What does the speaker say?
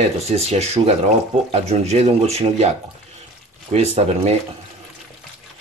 Se si asciuga troppo, aggiungete un goccino di acqua. Questa per me.